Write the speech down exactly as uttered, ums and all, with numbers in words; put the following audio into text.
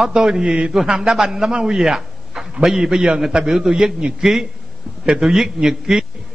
Tôi thì tôi ham đá banh lắm á quý vị ạ. À. Bởi vì bây giờ người ta biểu tôi viết nhật ký thì tôi viết nhật ký.